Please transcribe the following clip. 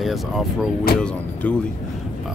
Off-road wheels on the dually.